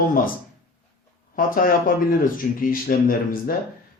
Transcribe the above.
Olmaz. Hata yapabiliriz çünkü işlemlerimizde.